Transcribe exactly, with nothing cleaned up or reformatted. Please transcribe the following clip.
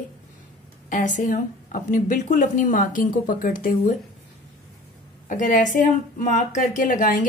ऐसे हम अपनी बिल्कुल अपनी मार्किंग को पकड़ते हुए, अगर ऐसे हम मार्क करके लगाएंगे।